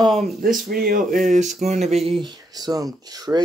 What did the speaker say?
This video is going to be some tricks.